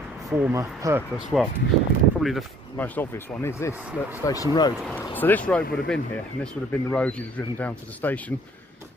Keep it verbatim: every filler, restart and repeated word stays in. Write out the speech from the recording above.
Former purpose. Well, probably the most obvious one is this, look, Station Road. So this road would have been here, and this would have been the road you'd have driven down to the station.